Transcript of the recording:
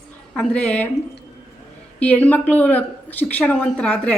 ಅಂದರೆ ಈ ಹೆಣ್ಮಕ್ಳು ಶಿಕ್ಷಣವಂತರಾದರೆ.